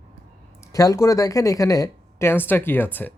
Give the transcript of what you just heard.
খেয়াল করে দেখেন এখানে টেন্সটা কি আছে।